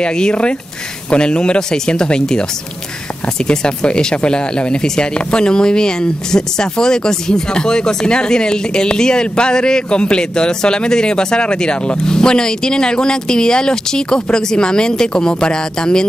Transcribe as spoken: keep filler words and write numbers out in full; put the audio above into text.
Aguirre con el número seiscientos veintidós. Así que esa fue, ella fue la, la beneficiaria. Bueno, muy bien. Zafó de cocinar. Zafó de cocinar, tiene el, el Día del Padre completo, solamente tiene que pasar a retirarlo. Bueno, ¿y tienen alguna actividad los chicos próximamente como para también